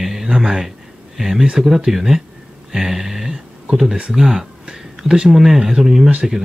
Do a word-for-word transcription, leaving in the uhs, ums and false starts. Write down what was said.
名前、えー、名作だというね、えー、ことですが、私もね、それ見ましたけど。